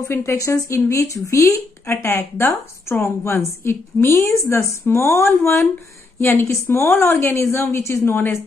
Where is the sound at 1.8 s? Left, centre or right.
Left.